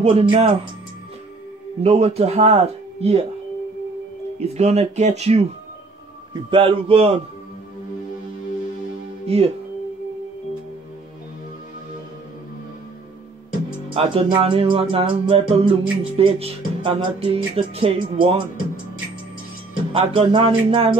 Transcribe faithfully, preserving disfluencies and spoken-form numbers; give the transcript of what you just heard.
Running now, nowhere to hide, yeah. He's gonna get you. You better run. Yeah. I got ninety-nine red balloons, bitch, and I did to take one. I got ninety-nine.